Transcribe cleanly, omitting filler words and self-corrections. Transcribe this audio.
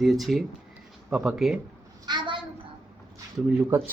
দিয়েছি পাপাকে। তুমি লুকাচ্ছ।